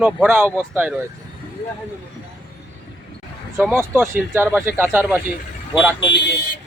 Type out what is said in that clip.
ভরা অবস্থায় রয়েছে। সমস্ত শিলচরবাসী, কাছাড়বাসী বরাক নদীকে।